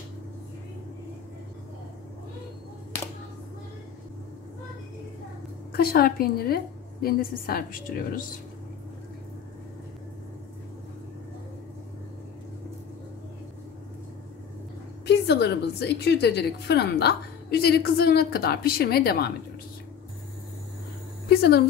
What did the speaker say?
Kaşar peyniri rendesi serpiştiriyoruz. Pizzalarımızı 200 derecelik fırında üzeri kızarana kadar pişirmeye devam ediyoruz. Pizzalarımızı